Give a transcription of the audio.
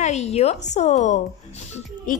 Maravilloso. ¿Y